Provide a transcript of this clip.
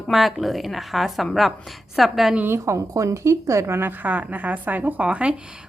มากๆเลยนะคะสำหรับสัปดาห์นี้ของคนที่เกิดวันอังคารนะคะทรายก็ขอให้